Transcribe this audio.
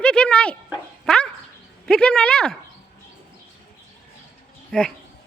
พี่พิมพ์หน่อย ฟัง พี่พิมพ์หน่อยเร็ว เอ้ย